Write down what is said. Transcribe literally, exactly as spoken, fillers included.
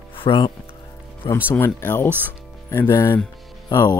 from, from someone else, and then, oh,